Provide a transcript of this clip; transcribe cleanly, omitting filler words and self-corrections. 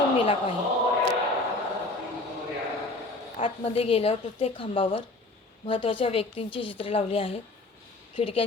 मिलाप आहे. आतमध्ये गेल्यावर प्रत्येक खांबावर महत्त्वाच्या व्यक्तींची चित्र लावली आहेत. खिडक्या.